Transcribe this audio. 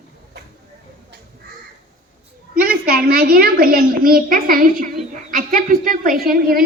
नमस्कार, माझे नाव कल्याणी. मी इयत्ता सहावी शिकते. आजचं पुस्तक पैशान घेऊन.